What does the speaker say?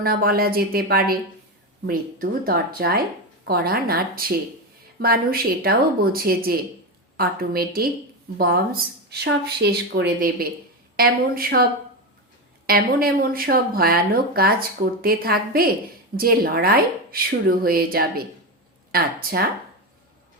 বলা যেতে পারে। মৃত্যু দরজায় কড়া নাড়ছে। মানুষ এটাও বোঝে যে অটোমেটিক বম্বস সব শেষ করে দেবে। এমন এমন সব ভয়ানক কাজ করতে থাকবে যে লড়াই শুরু হয়ে যাবে। আচ্ছা।